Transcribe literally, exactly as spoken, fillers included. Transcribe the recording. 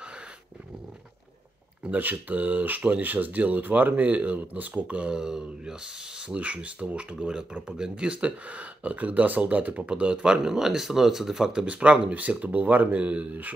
Значит, что они сейчас делают в армии, вот насколько я слышу из того, что говорят пропагандисты, когда солдаты попадают в армию, ну, они становятся де-факто бесправными. Все, кто был в армии,